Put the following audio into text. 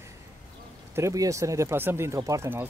Trebuie să ne deplasăm dintr-o parte în alta.